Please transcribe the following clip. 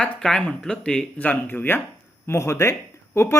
काय म्हटलं ते जाणून घेऊया. महोदय, उप.